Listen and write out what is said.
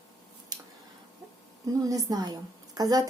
Ну, не знаю. Сказати.